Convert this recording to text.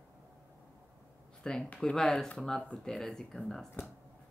Strength. Cuiva i-a răsturnat puterea zicând asta.